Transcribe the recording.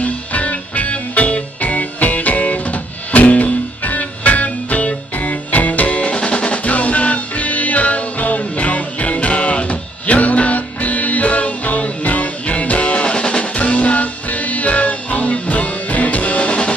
You're not real, oh no you're not. You're not real, oh no you're not. You're not real, oh no you're not.